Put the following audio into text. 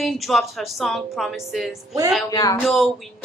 Dropped her song Promises, and we know.